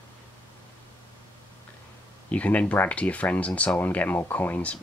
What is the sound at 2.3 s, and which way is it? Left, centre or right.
Speech, left.